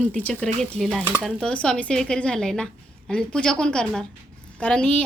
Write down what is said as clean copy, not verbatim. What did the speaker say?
ती चक्र घेतलेलं आहे, कारण तो स्वामी सेवेकरी झालाय ना, आणि पूजा कोण करणार, कारण ही.